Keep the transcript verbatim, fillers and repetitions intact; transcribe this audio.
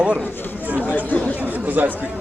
Козацький.